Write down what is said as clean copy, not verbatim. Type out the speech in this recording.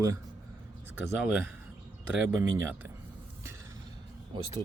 Сказали, треба міняти. Ось тут.